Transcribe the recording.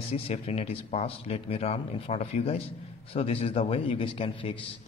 See, SafetyNet is passed. Let me run in front of you guys. So this is the way you guys can fix.